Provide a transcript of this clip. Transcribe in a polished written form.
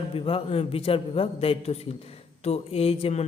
বিচার বিভাগ দায়িত্বশীল। তো এই যে।